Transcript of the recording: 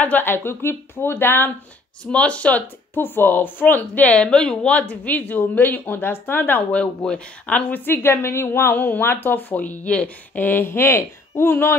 That's why I quickly pull down small short put for front there. Make you watch the video, make you understand am well well. And we still get many one wey we wan talk for here. Who no.